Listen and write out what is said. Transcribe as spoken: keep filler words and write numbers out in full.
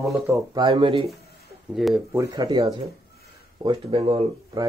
মূলত প্রাইমারি যে পরীক্ষাটি আছে, ওয়েস্ট বেঙ্গল।